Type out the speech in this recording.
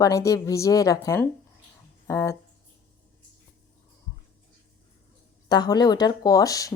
পানি দিয়ে ভিজিয়ে রাখেন তাহলে ওইটার কষ।